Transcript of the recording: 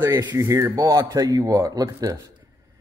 Issue here, boy, I'll tell you what, look at this.